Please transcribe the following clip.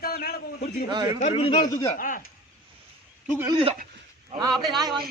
மேல தூக்கு. தூக்கு, இழுக்குடா. அப்படியே நாய் வாங்கி.